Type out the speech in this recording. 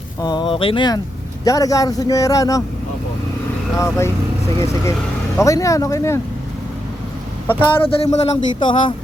Oh, okay na yan. Diyan ka nag-aaral sa New Era, no? Opo. Okay, sige, sige. Okay na yan, okay na yan. Pagka ano, dali mo na lang dito, ha?